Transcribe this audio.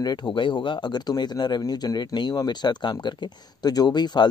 Generate होगा ही होगा। अगर तुम्हें इतना रेवेन्यू जनरेट नहीं हुआ मेरे साथ काम करके, तो जो भी फालतू।